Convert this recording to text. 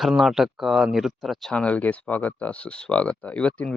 ಕರ್ನಾಟಕ ನಿರುತ್ತರ ಚಾನಲ್ಗೆ ಸ್ವಾಗತ ಸುಸ್ವಾಗತ. ಇವತ್ತಿನ.